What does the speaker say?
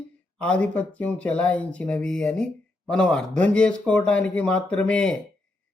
ఆధిపత్యం చెలాయించినవి అని మనం అర్థం చేసుకోవటానికి మాత్రమే.